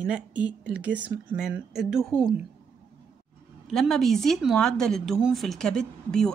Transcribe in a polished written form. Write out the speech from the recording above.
ينقي الجسم من الدهون. لما بيزيد معدل الدهون في الكبد.